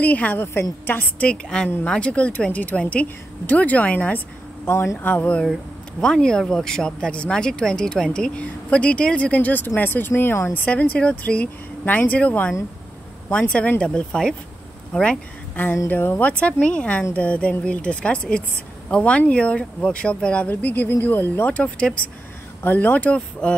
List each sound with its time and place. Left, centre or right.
0.0 s speech: left
0.4 s speech: left
1.3 s speech: centre
4.6 s speech: left
4.9 s speech: left
5.9 s speech: centre
11.8 s speech: left; by 15.1 s centre
15.5 s speech: left
20.4 s speech: left
21.5 s speech: left
22.6 s speech: left